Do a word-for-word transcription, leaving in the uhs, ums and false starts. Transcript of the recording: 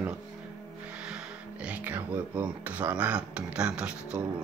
Ehkä huipuun, mutta saa nähdä, että mitähän tosta tulee.